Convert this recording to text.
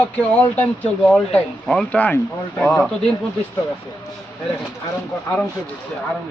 All time চলবে, all time. All time. All time, যতদিন পর্যন্ত স্টক আছে। এই দেখেন, আরং আরং ফেব্রিক্স, আরং।